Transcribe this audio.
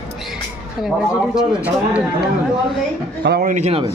তালা মারবে, নিচে নামেন।